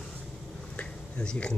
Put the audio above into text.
As you can